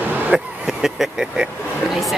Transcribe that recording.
Listen.